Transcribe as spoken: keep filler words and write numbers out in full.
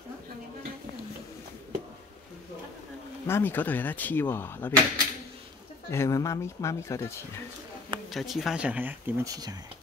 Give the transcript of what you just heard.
媽咪嗰度有得黐喎，嗰邊。你去咪媽咪媽咪嗰度黐啊？再黐翻上去啊！點樣黐上去？